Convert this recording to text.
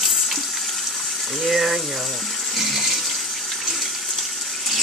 Yeah, I know.